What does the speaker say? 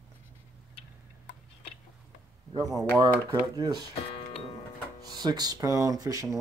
Got my wire cut, just 6-pound fishing